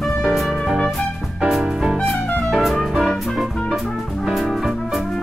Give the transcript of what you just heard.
(no speech)